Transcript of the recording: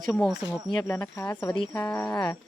ชั่วโมงสงบเงียบแล้วนะคะ สวัสดีค่ะ